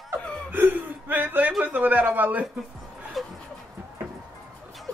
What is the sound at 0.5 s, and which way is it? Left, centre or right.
Whimper, right.